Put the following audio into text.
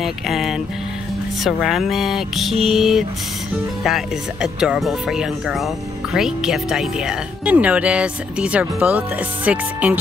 And ceramic heat. That is adorable for a young girl. Great gift idea. And notice these are both 6 inches.